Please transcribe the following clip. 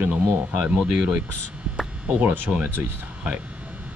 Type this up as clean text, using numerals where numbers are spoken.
るのも、はい、モデューロ X。お、ほら、照明ついてた。はい。